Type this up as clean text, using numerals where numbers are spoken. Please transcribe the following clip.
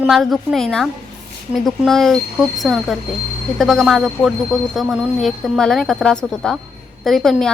माझं दुखणं आहे ना, मी दुखणं खूप सहन करते. इथं बघा, माझं पोट दुखत होतं म्हणून एक तर मला नाही का त्रास होत होता, तरी पण मी.